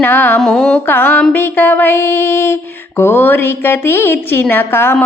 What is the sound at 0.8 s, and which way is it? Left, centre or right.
Music, left.